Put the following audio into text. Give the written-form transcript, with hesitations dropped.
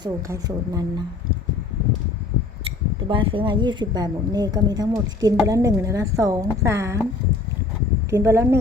สูตรใครสูตรมันนะ ตัวบ้านซื้อมา20 บาทหมดนี่ก็มีทั้งหมดกินไปแล้วหนึ่งนะคะสองสาม กินไปแล้วหนึ่ง